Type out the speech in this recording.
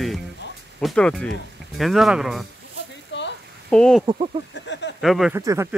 못 들었지? 괜찮아 그러면. 오. 여러분 삭제.